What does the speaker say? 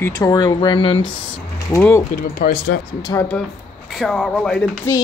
Futorial remnants. Whoa, bit of a poster. Some type of car related thing.